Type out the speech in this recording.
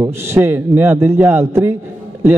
Se ne ha degli altri, li